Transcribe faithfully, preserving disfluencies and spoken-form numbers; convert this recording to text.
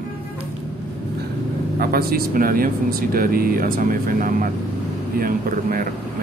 Apa sih sebenarnya fungsi dari asam mefenamat yang bermerek?